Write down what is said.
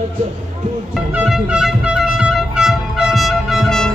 Pour quelques instants.